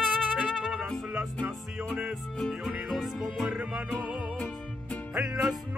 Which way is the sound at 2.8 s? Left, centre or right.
Centre.